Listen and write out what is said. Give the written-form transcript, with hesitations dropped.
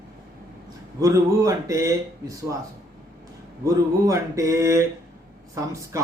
గురువు అంటే విశ్వాసం, గురువు అంటే సంస్కారం.